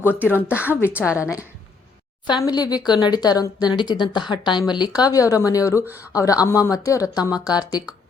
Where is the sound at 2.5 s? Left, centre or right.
Left.